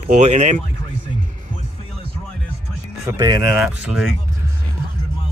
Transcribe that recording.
Supporting him for being an absolute.